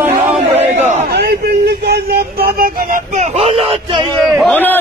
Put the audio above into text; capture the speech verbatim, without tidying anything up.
नाम रहेगा। नई बिल्डिंग का नाम बाबा का नाम पे होना चाहिए। होना।